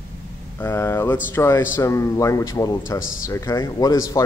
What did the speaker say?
Let's try some language model tests, okay? What is 5